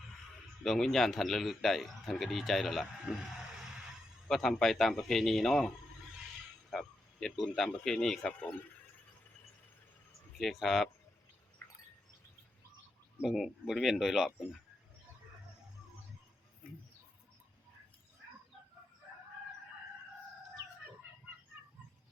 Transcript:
ดวงวิญญาณท่านระลึกได้ท่านก็ดีใจแล้วล่ะ ก็ทำไปตามประเพณีเนาะ ครับเฮ็ดบุญตามประเพณีครับผม โอเคครับ เบิ่งบริเวณโดยรอบกันนะ